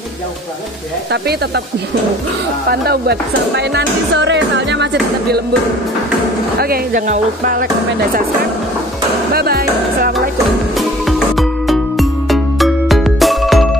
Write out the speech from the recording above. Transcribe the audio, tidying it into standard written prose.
Tapi tetap pantau buat sampai nanti sore, soalnya masih tetap di lembur. Oke, jangan lupa like, comment, dan subscribe. Bye-bye. Assalamualaikum.